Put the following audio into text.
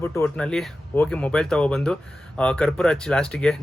ಬಿಟ್ಟು ಒಟ್ಟಿನಲ್ಲಿ ಹೋಗಿ ಮೊಬೈಲ್ ತಗೊಬಂದು ಕರ್ಪೂರ ಹಚ್ಚಿ ಲಾಸ್ಟಿಗೆ.